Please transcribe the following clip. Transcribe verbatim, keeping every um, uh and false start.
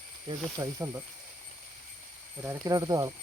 അത്യാവശ്യം സൈസുണ്ട്, ഒരു അരക്കിലോ അടുത്ത് കാണും.